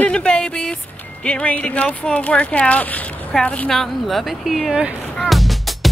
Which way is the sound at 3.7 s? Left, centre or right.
Centre.